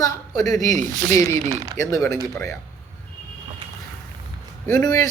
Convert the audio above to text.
ഒരു രീതി, പുതിയ രീതി എന്ന് വേണമെങ്കിൽ പറയാം.